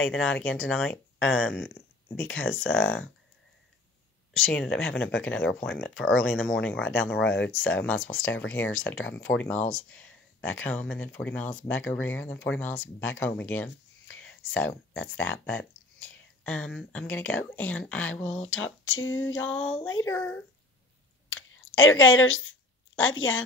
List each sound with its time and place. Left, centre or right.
0.1 s speech: centre
4.3 s speech: centre
18.5 s speech: left
19.6 s speech: centre
21.3 s a sound: left